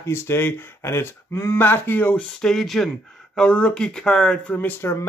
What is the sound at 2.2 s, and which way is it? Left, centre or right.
Speech, centre.